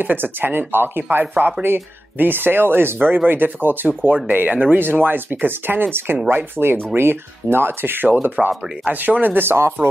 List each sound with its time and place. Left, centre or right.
0.0 s speech: right